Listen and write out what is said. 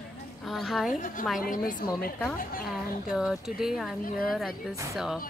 Hi, my name is Momita, and today I'm here at this